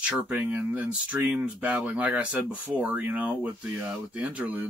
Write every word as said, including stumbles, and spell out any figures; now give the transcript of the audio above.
Chirping and, and streams babbling, like I said before, you know, with the uh, with the interlude.